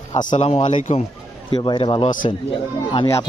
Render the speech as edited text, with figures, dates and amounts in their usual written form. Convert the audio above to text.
আসসালামু আলাইকুম প্রিয় ভাইরা, ভালো আছেন? আমি।